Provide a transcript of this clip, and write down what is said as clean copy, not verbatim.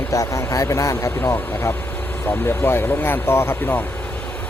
จากห่างหายไปนานครับพี่น้องนะครับซ่อมเรียบร้อยก็ลงงานต่อครับพี่น้อง